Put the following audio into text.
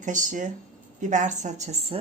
Kaşığı biber salçası.